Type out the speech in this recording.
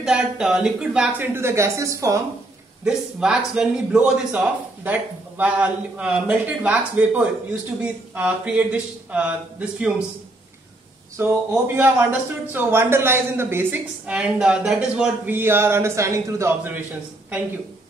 That liquid wax into the gaseous form, this wax, when we blow this off, that melted wax vapor used to be create this fumes. So hope you have understood. So wonder lies in the basics, and that is what we are understanding through the observations. Thank you.